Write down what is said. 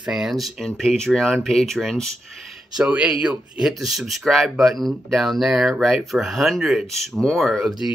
Fans and Patreon patrons. So, hey, you'll hit the subscribe button down there, right, for hundreds more of these.